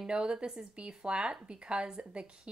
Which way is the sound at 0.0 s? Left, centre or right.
Right.